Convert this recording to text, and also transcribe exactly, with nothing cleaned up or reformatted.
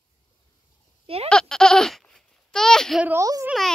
To je hrozné.